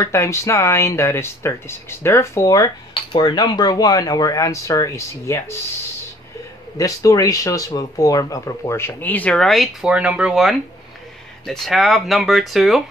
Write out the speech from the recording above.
Times 9, that is 36. Therefore, for number 1, our answer is yes. These two ratios will form a proportion. Easy, right? For number 1. Let's have number 2.